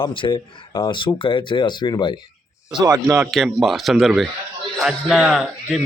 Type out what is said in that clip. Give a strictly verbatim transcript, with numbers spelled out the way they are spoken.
છે. અ, શું કહે છે અશ્વિનભાઈ, શું આજના કેમ્પમાં સંદર્ભે? આજના જે